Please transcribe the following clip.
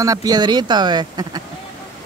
Una piedrita, ve.